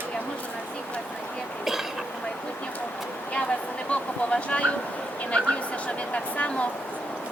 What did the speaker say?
Я можу на всіх вас надіятися у майбутньому. Я вас глибоко поважаю і надіюся, що ви так само.